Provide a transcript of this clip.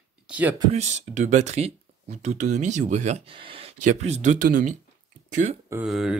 Qui a plus de batterie, ou d'autonomie si vous préférez, qui a plus d'autonomie que